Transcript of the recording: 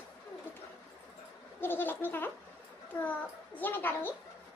ये देखिए लैक्मे का है, तो ये मैं डालूँगी।